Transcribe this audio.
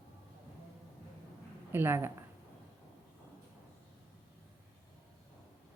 ఇలాగా.